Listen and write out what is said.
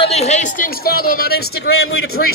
Hastings, follow him on Instagram. We'd appreciate.